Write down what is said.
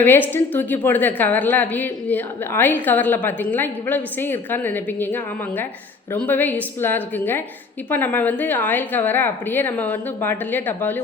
வேஸ்ட்டுன்னு தூக்கி போடுற கவரில் ஆயில் கவரில் பார்த்தீங்கன்னா இவ்வளோ விஷயம் இருக்கான்னு நினைப்பீங்கங்க. ஆமாங்க, ரொம்பவே யூஸ்ஃபுல்லாக இருக்குங்க. இப்போ நம்ம வந்து ஆயில் கவரை அப்படியே நம்ம வந்து பாட்டில்லையோ டப்பாவிலையோ.